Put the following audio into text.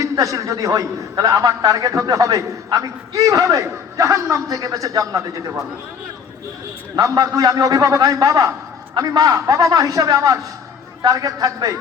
চিন্তাশীল যদি হই, তাহলে আমার টার্গেট হতে হবে আমি কিভাবে জাহান্নাম থেকে বেঁচে জান্নাতে যেতে পারবো। নাম্বার 2, আমি অভিভাবক, আমি বাবা, আমি মা, বাবা মা হিসাবে আমার টার্গেট থাকবে।